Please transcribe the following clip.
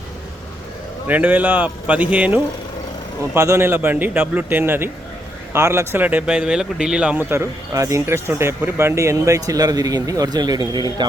2015 10వ నెల బండి, W10 అది. 6,75,000కు ఢిల్లీలో అమ్ముతారు. అది ఇంట్రెస్ట్ ఉంటే ఎప్పుడు. బండి 80 చిల్లర తిరిగింది, ఒరిజినల్ రీడింగ్.